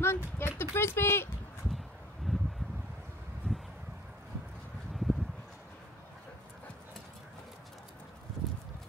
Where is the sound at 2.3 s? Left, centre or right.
Centre.